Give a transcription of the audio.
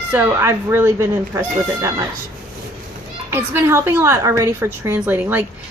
So I've really been impressed with it that much. It's been helping a lot already for translating. Like,